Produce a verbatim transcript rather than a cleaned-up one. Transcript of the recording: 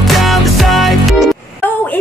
Down the side. So,